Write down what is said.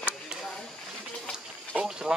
អូច្រឡំ។